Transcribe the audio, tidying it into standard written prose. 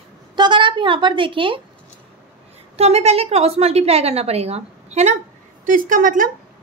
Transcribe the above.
तो अगर आप यहाँ पर देखें तो हमें पहले क्रॉस मल्टीप्लाई करना पड़ेगा, है ना। तो इसका मतलब